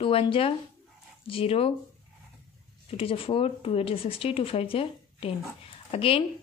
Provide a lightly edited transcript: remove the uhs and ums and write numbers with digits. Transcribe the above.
2 1 जा 0, 2 2 जा 4, 2 8 जा 16, 2 5 जा 10। अगेन।